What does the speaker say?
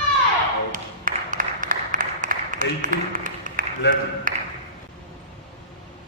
Out. 18-11.